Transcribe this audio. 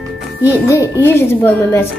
Hier zitten bomen met.